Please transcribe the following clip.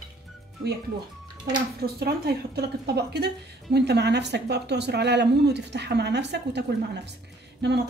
وياكلوها. طبعا في ال restaurant هيحط لك الطبق كده، وانت مع نفسك بقى بتعصر عليها ليمون وتفتحها مع نفسك وتاكل مع نفسك. إنما أنا.